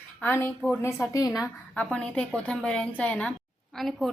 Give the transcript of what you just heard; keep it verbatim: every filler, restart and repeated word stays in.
आणि फोडणीसाठी ना आपण इथे कोथिंबीरांचा आहे ना आणि फोड.